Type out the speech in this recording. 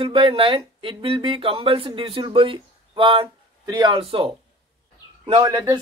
By 9, it will be compulsory divisible by 1, 3 also. Now let us